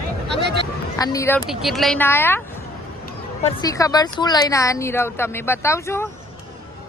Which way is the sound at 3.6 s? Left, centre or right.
Centre.